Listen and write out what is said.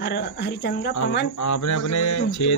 हरिचंद का पवन। आपने अपने।